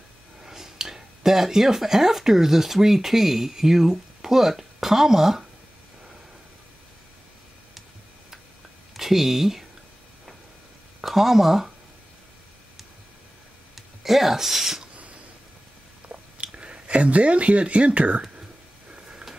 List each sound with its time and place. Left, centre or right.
0.4 s speech: centre
8.9 s speech: centre
11.1 s speech: centre
13.7 s speech: centre
16.1 s chewing: right
18.9 s a sound: right